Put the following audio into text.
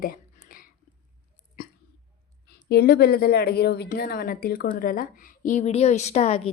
ಎಳ್ಳು ಬೆಲ್ಲದಲ್ಲಿ ಅಡಗಿರೋ ವಿಜ್ಞಾನವನ್ನು ತಿಳ್ಕೊಂಡ್ರಲ್ಲ. ಈ ವಿಡಿಯೋ ಇಷ್ಟ ಆಗಿ.